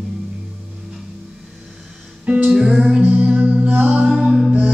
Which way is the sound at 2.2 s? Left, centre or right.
Right.